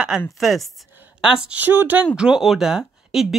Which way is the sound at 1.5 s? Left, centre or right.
Right.